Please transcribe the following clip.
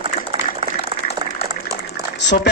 सोप्या.